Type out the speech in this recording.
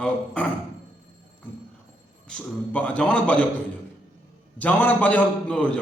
জামানত বাজেয়াপ্ত হয়ে যাবে, জামানত বাজেয়াপ্ত হয়ে যাবে।